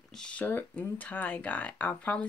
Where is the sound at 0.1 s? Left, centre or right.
Centre.